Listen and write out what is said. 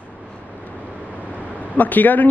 まあ、気軽に。